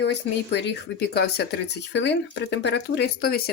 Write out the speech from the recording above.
І ось мій пиріг випікався 30 хвилин при температурі 180.